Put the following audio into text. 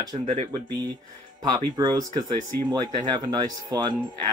That it would be Poppy Bros, because they seem like they have a nice, fun